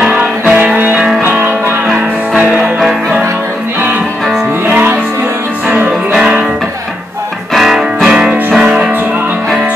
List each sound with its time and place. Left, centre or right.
0.1 s music: right
2.6 s music: centre
7.5 s music: centre